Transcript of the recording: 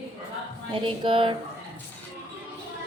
Very good.